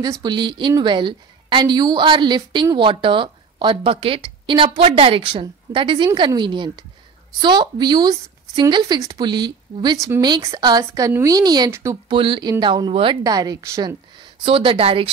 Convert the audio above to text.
This pulley in well and you are lifting water or bucket in upward direction. That is inconvenient. So we use single fixed pulley, which makes us convenient to pull in downward direction. So the direction